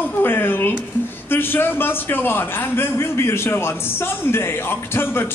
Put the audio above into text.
Well, the show must go on, and there will be a show on Sunday, October